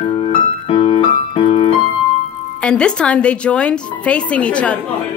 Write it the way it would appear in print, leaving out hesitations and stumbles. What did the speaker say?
And this time they joined facing each other.